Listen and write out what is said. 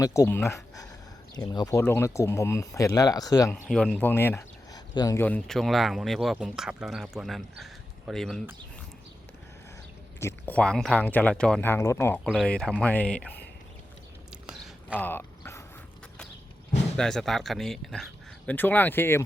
ในกลุ่มนะ เห็นเขาโพสต์ลงในกลุ่มผมเห็นแล้วล่ะเครื่องยนต์พวกนี้นะเครื่องยนต์ช่วงล่างพวกนี้เพราะว่าผมขับแล้วนะครับวันนั้น พอดีมัน กีดขวางทางจราจรทางรถออกก็เลยทำให้ ได้สตาร์ทคันนี้นะเป็นช่วงล่าง KM